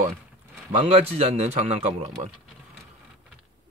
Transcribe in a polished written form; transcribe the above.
망가지지 않는 장난감으로 한번.